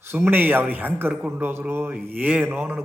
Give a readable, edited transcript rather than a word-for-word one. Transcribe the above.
ಸುಮ್ಮನೆ ಅವ್ರಿಗೆ ಹೆಂಗೆ ಕರ್ಕೊಂಡು ಹೋದ್ರು ಏನೋ ನನಗೆ.